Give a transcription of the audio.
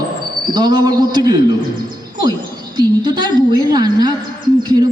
দাদা আবার কোত্থেকে এলো? কই, তিনি তো তার বউয়ের রান্না মুখের।